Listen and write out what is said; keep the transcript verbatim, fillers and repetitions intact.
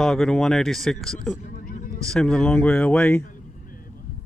Target one eighty-six seems a long way away.